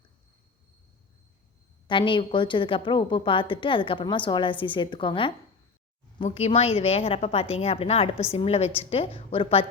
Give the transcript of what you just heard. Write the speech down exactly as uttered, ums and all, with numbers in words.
தண்ணி கொதிச்சதுக்கப்புறம் உப்பு பார்த்துட்டு அதுக்கப்புறமா சோள அரிசி சேர்த்துக்கோங்க. முக்கியமாக இது வேகிறப்ப பார்த்தீங்க அப்படின்னா அடுப்பை சிம்மில் வச்சுட்டு ஒரு பத்து.